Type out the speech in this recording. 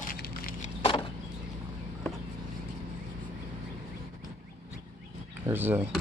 There's a